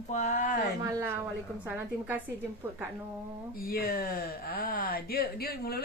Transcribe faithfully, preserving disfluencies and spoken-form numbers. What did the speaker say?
Puan. Selamat malam. Waalaikumsalam. Terima kasih jemput Kak Noh. Ya. Ah, dia dia mula-mula.